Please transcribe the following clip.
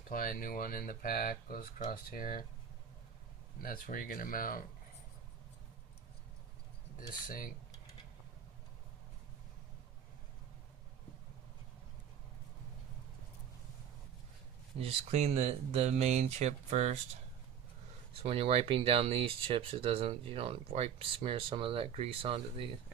Apply a new one in the pack, goes across here, and that's where you're going to mount this sink. And just clean the main chip first, so when you're wiping down these chips, it doesn't, you don't wipe smear some of that grease onto these.